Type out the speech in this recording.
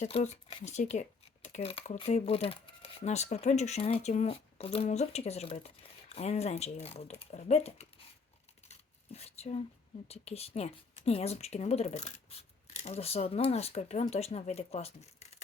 Тут настільки такий крутий буде наш скорпіончик, що я навіть йому подумав зубчики зробити. А я не знаю, чи я їх буду робити. Хоча, от якісь. Ні, я зубчики не буду робити. Але все одно наш скорпіон точно вийде класний.